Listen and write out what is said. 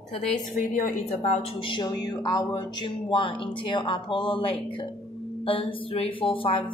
Today's video is about to show you our Gen 1 Intel Apollo Lake N345.